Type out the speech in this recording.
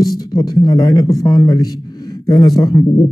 Dorthin alleine gefahren, weil ich gerne Sachen beobachte.